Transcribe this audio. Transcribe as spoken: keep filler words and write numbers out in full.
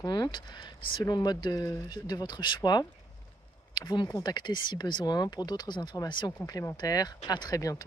Compte, selon le mode de, de votre choix. Vous me contactez si besoin pour d'autres informations complémentaires. À très bientôt.